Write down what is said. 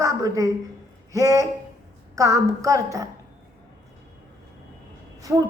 मध्ये हे काम करतात.